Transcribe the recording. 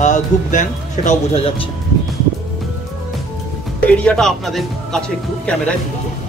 ধূপ দেন, সেটাও বোঝা যাচ্ছে। এরিয়াটা আপনাদের কাছে একটু ক্যামেরায় তুলে ধরব।